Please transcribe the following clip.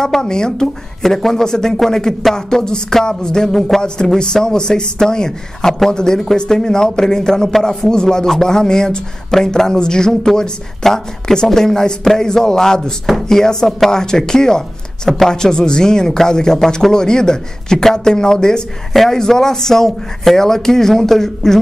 Acabamento, ele é quando você tem que conectar todos os cabos dentro de um quadro de distribuição, você estanha a ponta dele com esse terminal para ele entrar no parafuso lá dos barramentos, para entrar nos disjuntores, tá? Porque são terminais pré-isolados. E essa parte aqui, ó, essa parte azulzinha, no caso aqui a parte colorida de cada terminal desse, é a isolação, é ela que junta.